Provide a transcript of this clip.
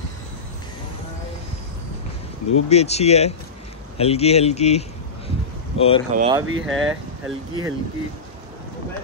धूप भी अच्छी है, हल्की हल्की, और हवा भी है हल्की हल्की।